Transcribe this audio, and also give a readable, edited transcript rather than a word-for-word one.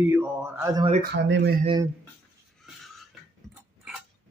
और आज हमारे खाने में है।